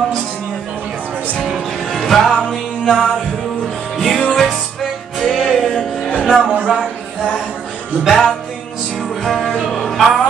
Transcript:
To you. Probably not who you expected, but I'm alright with that. The bad things you heard are.